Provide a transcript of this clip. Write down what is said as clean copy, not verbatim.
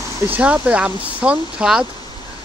Ich habe am Sonntag